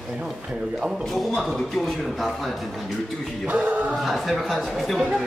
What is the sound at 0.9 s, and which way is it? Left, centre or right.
Speech, centre.